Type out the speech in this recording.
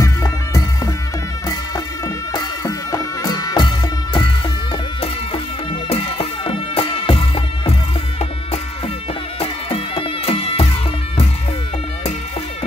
(no speech)